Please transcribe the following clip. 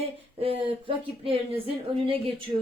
Rakiplerinizin önüne geçiyorsunuz.